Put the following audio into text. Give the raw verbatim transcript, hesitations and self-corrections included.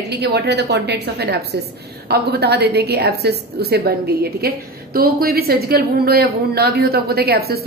कि what are the contents of an abscess, आपको बता देते हैं कि एब्सेस उसे बन गई है, ठीक है। तो कोई भी सर्जिकल वुंड हो या वुंड ना भी हो तो आपको पता है कि एब्सेस।